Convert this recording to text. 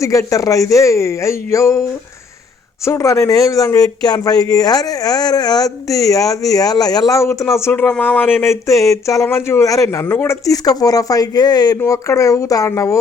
కట్టారా ఇదే. అయ్యో చూడరా నేను ఏ విధంగా ఎక్కాను పైకి. అరే అరే అది అది అలా ఎలా ఊగుతున్నా చూడరా మామ. నేనైతే చాలా మంచి. అరే నన్ను కూడా తీసుకపోరా పైకి, నువ్వు ఒక్కడే ఊగుతా అన్నావు.